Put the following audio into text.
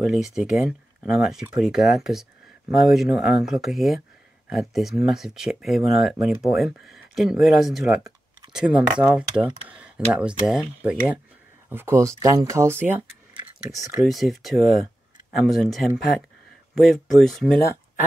Released again, and I'm actually pretty glad because my original Iron Clocker here had this massive chip here when he bought him. I didn't realise until like 2 months after, and that was there. But yeah, of course, Dan Calcia, exclusive to a Amazon 10 pack with Bruce Miller.